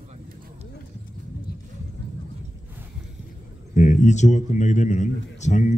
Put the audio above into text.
네, 이 조가 끝나게 되면은 장.